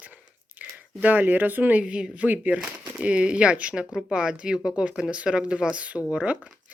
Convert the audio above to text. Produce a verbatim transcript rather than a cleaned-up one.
Далі розумний вибір, ячна крупа, дві упаковки на сорок два сорок.